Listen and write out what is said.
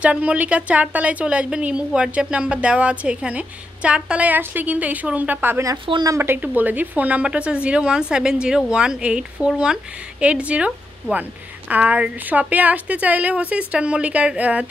Eastern Mallika চারতলায় চলে আসবেন, imo WhatsApp number দেওয়া আছে এখানে। চারতলায় আসলে কিন্তু এই শোরুমটা পাবেন। আর ফোন নাম্বারটা একটু বলে দিই, ফোন নাম্বারটা হচ্ছে 01701841801। আর শপে আসতে চাইলে হচ্ছে ইস্টার্ন মল্লিকার।